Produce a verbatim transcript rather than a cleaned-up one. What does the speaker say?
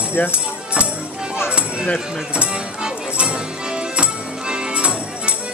Yeah. No, from over there.